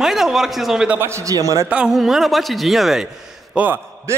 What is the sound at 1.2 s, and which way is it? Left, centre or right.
Speech, right.